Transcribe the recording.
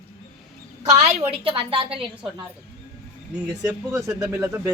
காய் ஒடிக்க வந்தார்கள் என்று சொன்னார்கள். நீங்க செப்புக செந்தமில்ல தான்.